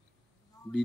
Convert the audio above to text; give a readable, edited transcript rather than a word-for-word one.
B.